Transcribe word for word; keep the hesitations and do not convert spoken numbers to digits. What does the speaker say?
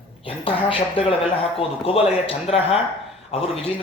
ಎಂತಹ ಶಬ್ದಗಳವೆಲ್ಲ ಹಾಕೋದು. ಕುವಲಯ ಚಂದ್ರಹ, ಅವರು ವಿಜೇಂದ್ರ.